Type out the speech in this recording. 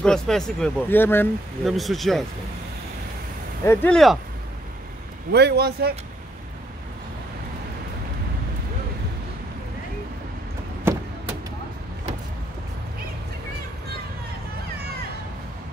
Got a spare cigarette, bro? Yeah, man. Yeah, let me switch you out. Hey, Delia. Wait one sec.